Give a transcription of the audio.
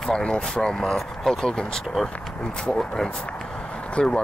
Vinyl from Hulk Hogan's store in Clearwater.